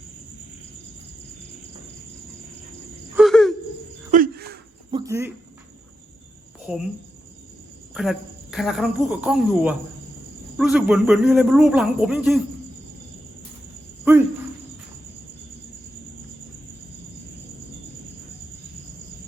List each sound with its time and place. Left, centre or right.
3.2 s hoot: centre
4.1 s a sound: right
4.9 s cricket: centre
6.7 s speech: centre
7.9 s speech: centre